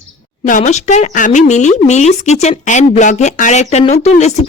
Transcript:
নমস্কার, আমি মিলি, মিলিস kitchen and ব্লগে আর একটা নতুন রেসিপি।